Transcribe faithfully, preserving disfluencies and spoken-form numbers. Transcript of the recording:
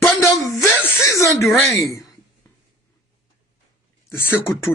Pendant vingt-six ans du règne de Sékou.